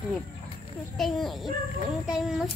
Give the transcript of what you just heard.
ទិញទិញ។